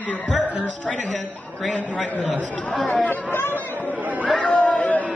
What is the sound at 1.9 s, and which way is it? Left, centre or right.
Speech, left.